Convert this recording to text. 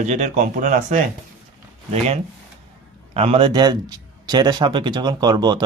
জেডের component আছে। দেখেন, আমাদের জেডের সাপেক্ষে যখন করব।